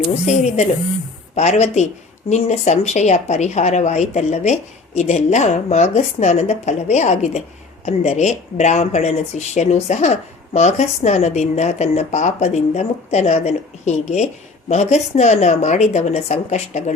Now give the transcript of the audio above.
ಸೇರಿದನು. ಪಾರ್ವತಿ, ನಿನ್ನ ಸಂಶಯ ಪರಿಹಾರವಾಯಿತಲ್ಲವೇ? ಇದೆಲ್ಲ ಮಾಘಸ್ನಾನದ ಫಲವೇ ಆಗಿದೆ. ಅಂದರೆ ಬ್ರಾಹ್ಮಣನ ಶಿಷ್ಯನೂ ಸಹ ಮಾಘಸ್ನಾನದಿಂದ ತನ್ನ ಪಾಪದಿಂದ ಮುಕ್ತನಾದನು. ಹೀಗೆ ಮಾಘಸ್ನಾನ ಮಾಡಿದವನ ಸಂಕಷ್ಟಗಳು.